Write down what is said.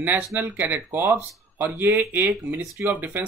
National cadet corps, और ये एक ministry of defence.